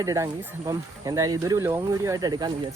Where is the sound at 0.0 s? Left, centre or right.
Centre.